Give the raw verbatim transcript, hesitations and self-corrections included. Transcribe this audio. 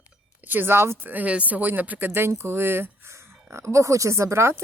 Чи завтра, сьогодні, наприклад, день, коли Бог хоче забрати.